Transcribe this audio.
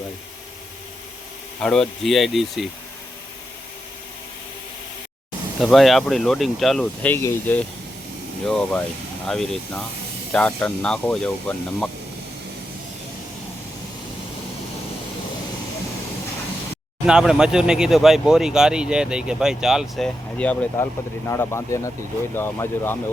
ભાઈ, હળવદ જીઆઈડીસી. તો ભાઈ, આપણી લોડિંગ ચાલુ થઈ ગઈ છે. જો ભાઈ, આવી રીતના 4 ટન નાખો છે ઉપર નમક. આપણે મજૂરને કીધું, ભાઈ, બોરી કારી જાય, તો કે ભાઈ ચાલશે. હજી આપણે તાલપત્રી નાડા બાંધે નથી. જોઈ લો, આ મજૂર આમે.